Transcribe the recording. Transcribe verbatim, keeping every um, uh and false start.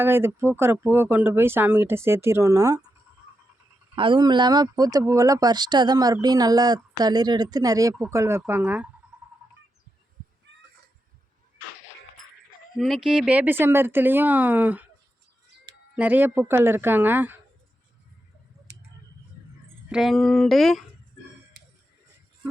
இது பூக்கிற பூவை கொண்டு போய் சாமிக்கிட்ட சேர்த்திடணும். அதுவும் இல்லாமல் பூத்த பூவெல்லாம் பறிச்சிட்டா தான் மறுபடியும் நல்லா தளிர் எடுத்து நிறைய பூக்கள் வைப்பாங்க. இன்றைக்கி பேபி செம்பருத்திலையும் நிறைய பூக்கள் இருக்காங்க. ரெண்டு.